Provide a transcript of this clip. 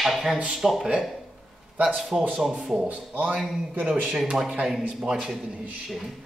I can stop it. That's force on force. I'm going to assume my cane is mightier than his shin.